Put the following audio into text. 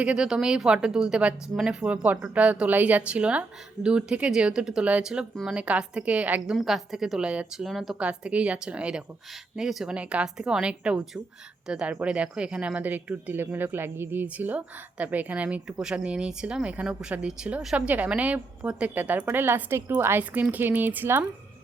থেকে তো তুমি ফটো তুলতে পারছ, মানে ফটোটা তোলাই যাচ্ছিলো না দূর থেকে, যেহেতু একটু তোলা যাচ্ছিলো, মানে কাছ থেকে, একদম কাছ থেকে তোলা যাচ্ছিলো না, তো কাছ থেকেই যাচ্ছিলাম। এই দেখো, দেখেছো, মানে কাছ থেকে অনেকটা উঁচু। তো তারপরে দেখো এখানে আমাদের একটু তিলক মিলক লাগিয়ে দিয়েছিল। তারপরে এখানে আমি একটু প্রসাদ নিয়ে নিয়েছিলাম, এখানেও প্রসাদ দিচ্ছিলো সব জায়গায়, মানে প্রত্যেকটা। তারপরে লাস্টে একটু আইসক্রিম খেয়ে নিয়েছিলাম।